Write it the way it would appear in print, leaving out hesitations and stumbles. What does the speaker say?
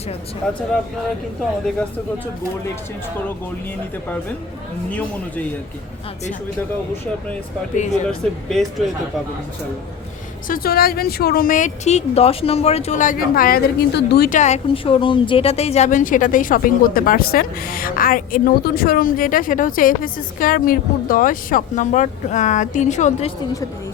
তাছাড়া আপনারা কিন্তু আমাদের কাছ থেকে হচ্ছে গোল্ড এক্সচেঞ্জ করে গোল্ড নিয়ে নিতে পারবেন নিয়ম অনুযায়ী আর কি। এই সুবিধাটা অবশ্যই আপনার স্পার্কেল জুয়েলার্সে বেস্ট ওয়েতে পাবেন ইনশাল্লাহ। সো চলে আসবেন শোরুমে, ঠিক 10 নম্বরে চলে আসবেন। ভাইয়াদের কিন্তু দুইটা এখন শোরুম, যেটাতেই যাবেন সেটাতেই শপিং করতে পারছেন। আর নতুন শোরুম যেটা, সেটা হচ্ছে FS square, Mirpur 10, shop number 329, 330।